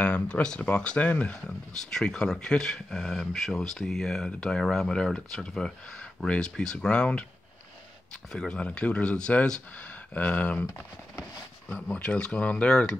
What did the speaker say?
The rest of the box then, it's three colour kit, shows the diorama there, that's sort of a raised piece of ground. Figures not included, as it says. Not much else going on there. A little